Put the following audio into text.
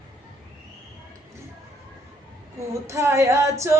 কোথায় আছো?